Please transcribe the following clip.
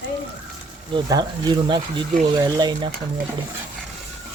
તો ધાણા જીરું નાખી દીધું, હવે હલાવી નાખવાનું આપણે.